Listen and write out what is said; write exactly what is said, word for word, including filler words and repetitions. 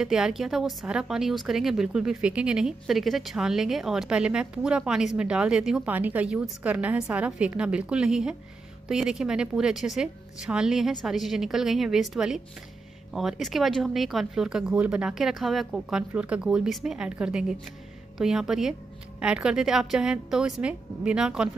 तैयार किया था वो सारा पानी यूज़ करेंगे, बिल्कुल भी फेंकेंगे नहीं। इस तरीके से छान लेंगे। और पहले मैं पूरा पानी इसमें डाल देती हूँ, पानी का यूज़ करना है सारा, फेंकना बिल्कुल नहीं है। तो ये देखिए मैंने पूरे अच्छे से छान लिए हैं, सारी चीज़ें निकल गई हैं वेस्ट वाली। और इसके बाद जो हमने ये कॉर्नफ्लोर का घोल बना के रखा हुआ है, कॉर्नफ्लोर का घोल भी इसमें ऐड कर देंगे। तो यहाँ पर ये ऐड कर देते हैं, आप चाहें तो इसमें बिना कॉर्नफ्लोर।